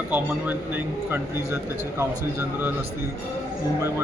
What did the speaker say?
Commonwealth playing countries आहेत त्याचे council general असतील, मुंबईमध्ये.